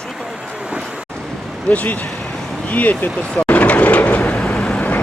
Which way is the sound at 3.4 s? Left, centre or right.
Left.